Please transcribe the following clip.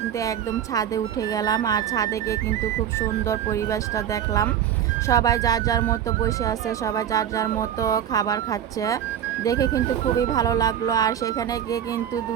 কিন্তু একদম ছাদে উঠে গেলাম। আর ছাদে গিয়ে কিন্তু খুব সুন্দর পরিবেশটা দেখলাম। সবাই যার যার মতো বসে আছে, সবাই যার যার মতো খাবার খাচ্ছে, দেখে কিন্তু খুবই ভালো লাগলো। আর সেখানে গিয়ে কিন্তু।